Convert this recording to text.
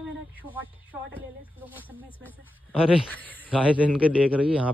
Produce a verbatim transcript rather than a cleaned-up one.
मेरा short short ले ले स्लो मोशन में इसमें से। अरे गाइस इनके देख रही है यहाँ।